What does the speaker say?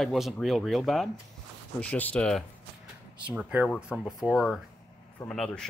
It wasn't real, real bad. It was just some repair work from before from another shop.